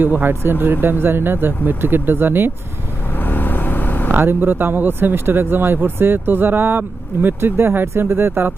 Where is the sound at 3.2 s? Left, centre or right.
Left.